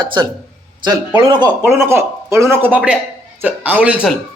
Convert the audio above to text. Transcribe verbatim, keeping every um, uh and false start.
चल चल, पळू नको, पळू नको, पळू नको बापड्या. चल, आंघोळीला चल.